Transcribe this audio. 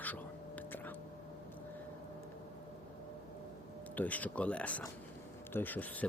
Петра. Той, що колеса, той, що з.